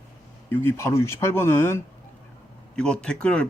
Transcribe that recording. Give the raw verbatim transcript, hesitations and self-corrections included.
여기 바로 육십팔 번은 이거 댓글.